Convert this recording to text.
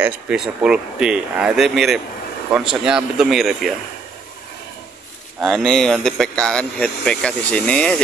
SB10D. Nah, itu mirip, konsepnya itu mirip ya. Nah, ini nanti PK kan, head PK di sini.